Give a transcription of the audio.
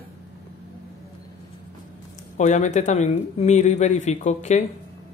Obviamente también miro y verifico que